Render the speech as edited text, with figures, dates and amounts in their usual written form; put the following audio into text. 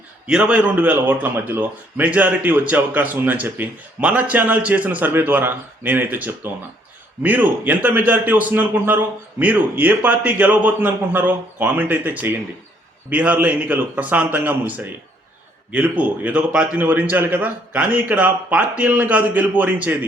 22,000 ఓట్ల మధ్యలో మెజారిటీ వచ్చే అవకాశం ఉందని చెప్పి మన ఛానల్ చేసిన సర్వే ద్వారా నేనైతే చెప్తూ ఉన్నా. మీరు ఎంత మెజారిటీ వస్తుంది అనుకుంటున్నారో, మీరు ఏ పార్టీ గెలవబోతుంది అనుకుంటున్నారో కామెంట్ అయితే చేయండి. బీహార్లో ఎన్నికలు ప్రశాంతంగా ముగిశాయి. గెలుపు ఏదో ఒక పార్టీని వరించాలి కదా, కానీ ఇక్కడ పార్టీలను కాదు గెలుపు వరించేది.